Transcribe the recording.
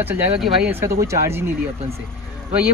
चल जाएगा कि भाई इसका तो कोई चार्ज ही नहीं लिया अपन से। तो ये।